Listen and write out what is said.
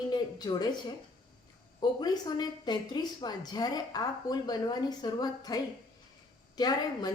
જોડે છે. 1933માં જ્યારે આ પુલ બનવાની શરૂઆત થઈ ત્યારે.